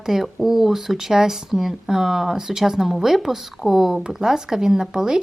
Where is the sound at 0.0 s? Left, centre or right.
Centre.